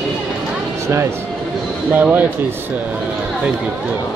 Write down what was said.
It's nice. My wife is painting too.